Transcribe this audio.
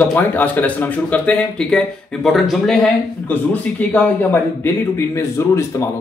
Point, आज का lesson हम शुरू करते हैं, ठीक है। इंपॉर्टेंट जुमले हैं, इनको जरूर सीखिएगा, ये हमारी डेली रूटीन में जरूर इस्तेमाल।